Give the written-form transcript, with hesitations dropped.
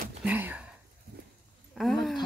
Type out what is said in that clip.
아휴. 아.